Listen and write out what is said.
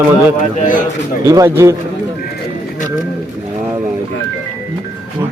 നമുക്ക് ഈ ബജ്ജി.